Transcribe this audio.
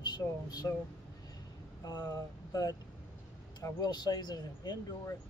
So on and so. But I will say that in indoor